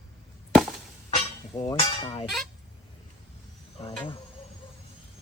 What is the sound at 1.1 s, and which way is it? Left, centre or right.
Speech, centre.